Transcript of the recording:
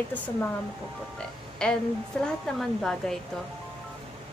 Ito sa mga mapuputi. And sa lahat naman bagay ito.